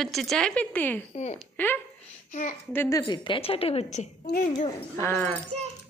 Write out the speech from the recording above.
बच्चे चाय पीते हैं? हैं? दूध पीते हैं छोटे बच्चे। हाँ।